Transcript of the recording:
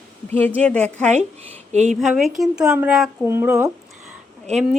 ভেজে দেখাই। এইভাবে কিন্তু আমরা কুমড়ো এমনি।